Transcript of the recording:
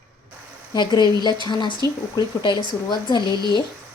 ह्या ग्रेव्हीला छान अशी उकळी फुटायला सुरुवात झालेली आहे.